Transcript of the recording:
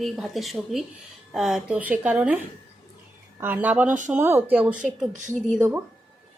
ভাতের সবজি, তো সে কারণে। আর নামানোর সময় অতি অবশ্যই একটু ঘি দিয়ে দেবো।